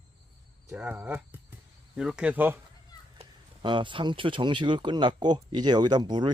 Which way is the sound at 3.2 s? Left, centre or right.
Right.